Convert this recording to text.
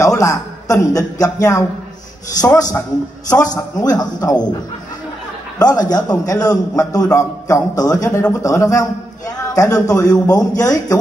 Chỗ là tình địch gặp nhau, xóa sạch núi hận thù. Đó là vở tuồng cải lương mà tôi chọn tựa chứ đây đâu có tựa đâu phải không? Dạ. Cải lương tôi yêu bốn giới chủ.